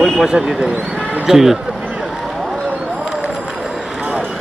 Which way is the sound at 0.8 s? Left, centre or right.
Right.